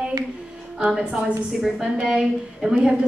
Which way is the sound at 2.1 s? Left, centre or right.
Centre.